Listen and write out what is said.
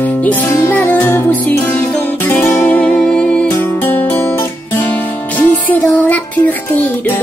Les humains ne vous suffisent donc plus. Glissez dans la pureté de